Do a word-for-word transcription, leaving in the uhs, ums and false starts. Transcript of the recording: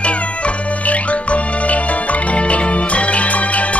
(no speech)